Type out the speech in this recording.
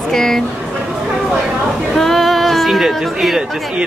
Scared. Just eat it, just eat it, just eat